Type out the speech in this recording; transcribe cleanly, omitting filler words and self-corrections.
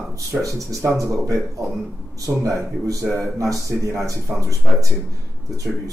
Stretched into the stands a little bit on Sunday. It was nice to see the United fans respecting the tribute.